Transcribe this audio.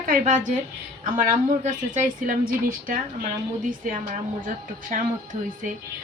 টাকাই বাজেট। আমার আম্মুর কাছে চাইছিলাম জিনিসটা, আমার আম্মু দিছে, আমার আম্মুর যতটুকু সামর্থ্য হয়েছে।